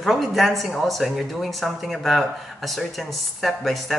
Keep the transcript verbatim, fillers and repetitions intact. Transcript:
Probably dancing also, and you're doing something about a certain step by step.